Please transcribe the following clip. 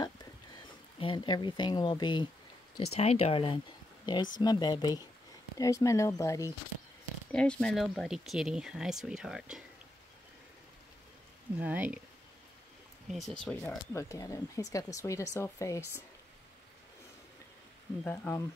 Up, and everything will be just, hi, darling. There's my baby. There's my little buddy. There's my little buddy kitty. Hi, sweetheart. Hi. He's a sweetheart. Look at him. He's got the sweetest little face. But,